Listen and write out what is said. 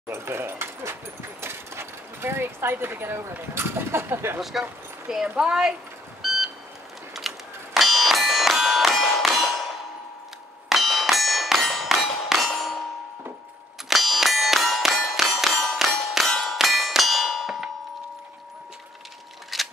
About that. I'm very excited to get over there. Let's go. Stand by.